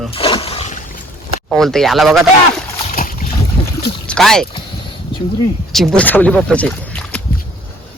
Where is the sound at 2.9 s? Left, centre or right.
Left.